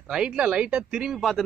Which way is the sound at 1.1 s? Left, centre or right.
Centre.